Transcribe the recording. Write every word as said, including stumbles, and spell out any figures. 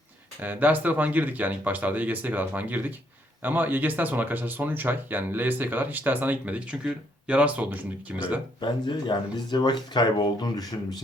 E, derslere falan girdik yani ilk başlarda Y G S'ye kadar falan girdik. Ama Y G S'den sonra arkadaşlar son üç ay yani L Y S'ye kadar hiç dershane gitmedik. Çünkü yararsız olduğunu düşündük ikimiz de. Evet, bence yani bizce vakit kaybı olduğunu düşündüğüm için.